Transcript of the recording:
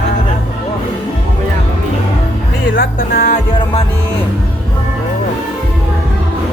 พี่รัตนาเยอรมนี โอ้